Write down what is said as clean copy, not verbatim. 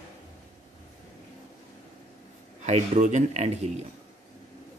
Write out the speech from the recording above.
Hydrogen and helium.